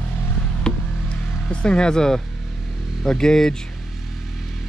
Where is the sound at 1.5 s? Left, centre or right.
Left.